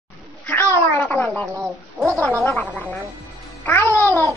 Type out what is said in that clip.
Hi hello வணக்கம் நண்பர்களே. இன்னைக்கு நம்ம என்ன பார்க்க போறோம்னா, காலையில.